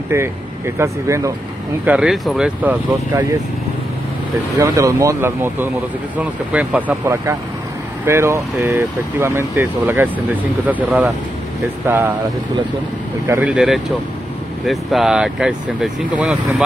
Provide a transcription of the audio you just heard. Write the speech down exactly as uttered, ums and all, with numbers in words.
Está sirviendo un carril sobre estas dos calles, especialmente los las motos, motociclistas son los que pueden pasar por acá, pero eh, efectivamente sobre la calle sesenta y cinco está cerrada esta, la circulación, el carril derecho de esta calle sesenta y cinco. Bueno, sin embargo,